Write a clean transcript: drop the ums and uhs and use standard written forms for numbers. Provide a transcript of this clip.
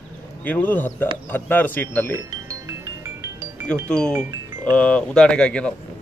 ಇನ್ನು ಉಳಿದ 16 ಸೀಟ್ನಲ್ಲಿ ಇವತ್ತು ಉದಾಹರಣೆಗಾಗಿ ನಾವು.